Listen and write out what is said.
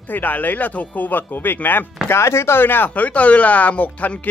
Thì đại lý là thuộc khu vực của Việt Nam. Cái thứ tư nào, thứ tư là một thanh kiếm.